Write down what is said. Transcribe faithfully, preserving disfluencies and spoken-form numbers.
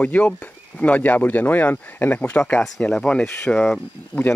Hogy jobb, nagyjából ugyanolyan, ennek most akácnyele van, és uh, ugyan.